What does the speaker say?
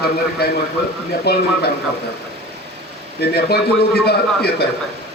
करणारे काही माणसं नेपाळमध्ये काम करतात. ते नेपाळचे लोक इथं येत आहेत.